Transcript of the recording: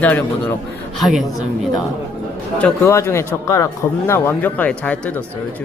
기다려보도록 하겠습니다. 저 그 와중에 젓가락 겁나 완벽하게 잘 뜯었어요. 지금.